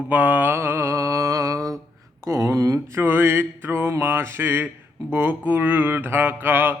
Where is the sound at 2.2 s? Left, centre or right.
Right.